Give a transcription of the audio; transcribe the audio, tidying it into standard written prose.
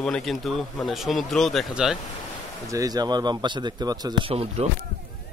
কিন্তু মানে সমুদ্রও দেখা যায়, যে এই যে আমার বাম পাশে দেখতে পাচ্ছ যে সমুদ্র।